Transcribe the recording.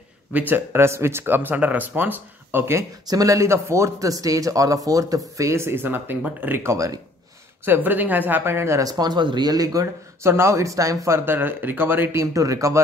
Which comes under response. Okay. Similarly, the fourth stage or the fourth phase is nothing but recovery. So everything has happened and the response was really good. So now it's time for the recovery team to recover.